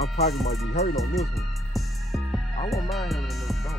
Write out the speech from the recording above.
My pocket might be hurting on this one. I won't mind having another donut.